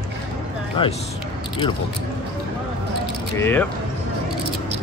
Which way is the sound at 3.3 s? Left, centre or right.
Centre.